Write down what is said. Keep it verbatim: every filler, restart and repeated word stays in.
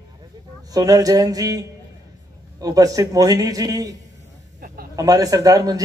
सोनल जैन जी, उपस्थित मोहिनी जी, हमारे सरदार मंजी।